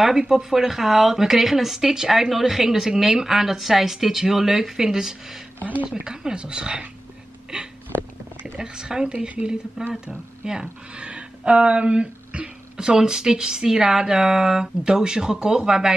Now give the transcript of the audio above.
Barbie pop voor haar gehaald. We kregen een Stitch uitnodiging. Dus ik neem aan dat zij Stitch heel leuk vindt. Dus waarom is mijn camera zo schuin? Ik zit echt schuin tegen jullie te praten. Ja. Zo'n Stitch sieraden doosje gekocht. Waarbij